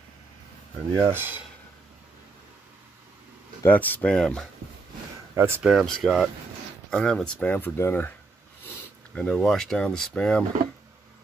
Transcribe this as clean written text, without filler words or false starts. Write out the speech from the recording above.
And yes, that's Spam. That's Spam, Scott. I'm having Spam for dinner. And I wash down the Spam.